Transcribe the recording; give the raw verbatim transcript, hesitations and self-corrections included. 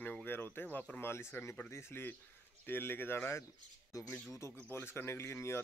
वगैरह होते हैं, वहाँ पर मालिश करनी पड़ती है, इसलिए तेल लेके जाना है। तो अपनी जूतों की पॉलिश करने के लिए नहीं।